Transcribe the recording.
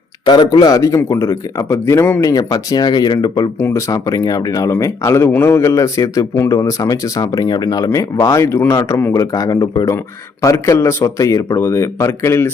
தரக்குள்ள அதிகம் கொண்டிருக்கு. அப்போ தினமும் நீங்கள் பச்சையாக 2 பல் பூண்டு சாப்பிட்றீங்க அப்படின்னாலுமே, அல்லது உணவுகளில் சேர்த்து பூண்டு வந்து சமைச்சு சாப்பிட்றீங்க அப்படின்னாலுமே வாய் துர்நாற்றம் உங்களுக்கு அகண்டு போயிடும். பற்களில் சொத்தை ஏற்படுவது, பற்களில்